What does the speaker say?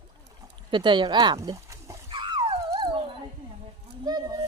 เป็นแต่อยากอาบเด้